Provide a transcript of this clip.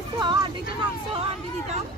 আন্টিতে মাংস আন্টি দিতাম।